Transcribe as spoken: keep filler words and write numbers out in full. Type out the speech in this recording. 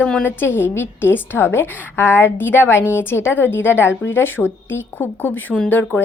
মনে হচ্ছে heavy taste হবে। আর দিদা বানিয়েছে এটা, তো দিদা ডালপুরিটা সত্যি খুব খুব সুন্দর করে।